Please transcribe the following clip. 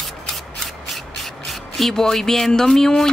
Y voy viendo mi uña.